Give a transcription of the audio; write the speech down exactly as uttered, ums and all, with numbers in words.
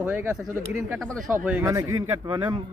হয়ে গেছে, শুধু গ্রিন কার্ডটা বাদে সব হয়ে গেছে। মানে গ্রিন কার্ড মানে।